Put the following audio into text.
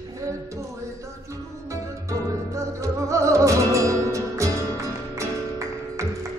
El poeta lloró, el poeta lloró.